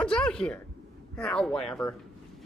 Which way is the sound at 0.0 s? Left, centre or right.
Centre.